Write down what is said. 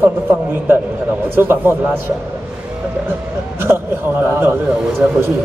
放录音带，你们看到吗？我就把帽子拉起来了。好难哦，这个我再回去。